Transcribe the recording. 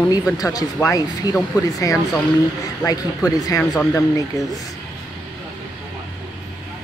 Even touch his wife. He don't put his hands on me like he put his hands on them niggas.